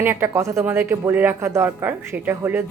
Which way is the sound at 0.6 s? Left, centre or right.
Right.